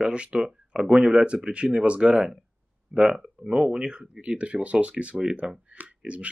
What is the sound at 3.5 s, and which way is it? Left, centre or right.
Speech, centre.